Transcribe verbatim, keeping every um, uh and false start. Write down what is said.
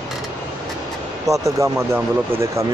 Toată gama de anvelope de camion.